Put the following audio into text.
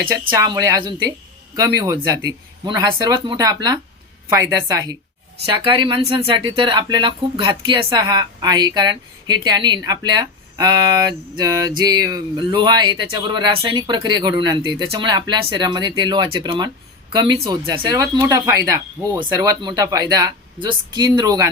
त्याच्यात चहामुळे अजून ते कमी होत जाते. म्हणून हा सर्वात मोठा आपला फायदाच आहे. शाकाहारी माणसांसाठी तर आपल्याला खूप घातकी असा हा आहे, कारण हे टॅनिन आपल्या जे लोहा आहे त्याच्याबरोबर रासायनिक प्रक्रिया घडवून आणते. त्याच्यामुळे आपल्या शरीरामध्ये ते लोहाचे प्रमाण कमीच होत जाते. सर्वात मोठा फायदा, हो, सर्वात मोठा फायदा जो स्किन रोग.